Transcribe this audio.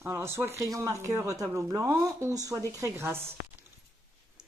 Alors, soit crayon marqueur tableau blanc ou soit des craies grasses.